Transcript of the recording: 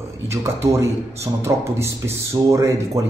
I giocatori sono troppo di spessore, di qualità.